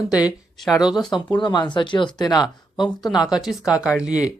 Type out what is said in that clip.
म्हणते, शॅडो तर संपूर्ण माणसाची असते ना, मग फक्त नाकाचीच का काढलीये?